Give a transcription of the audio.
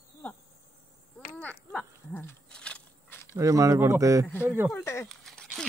ഒരു മണി കൊടുത്തേ.